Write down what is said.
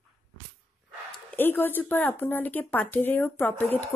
এই গছজোপাৰ আপোনালোকে পাতেৰেও প্ৰপেগেট।